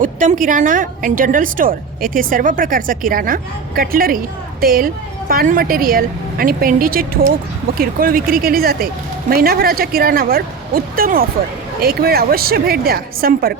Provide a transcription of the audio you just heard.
उत्तम किराणा and general store येथे सर्व प्रकारचा किराणा, कटलरी, तेल, पान मटेरियल आणि पेंडीचे ठोक व किरकोळ विक्री केली जाते. महिनाभराच्या किराणावर उत्तम ऑफर. एक वेळ अवश्य भेट द्या. संपर्क.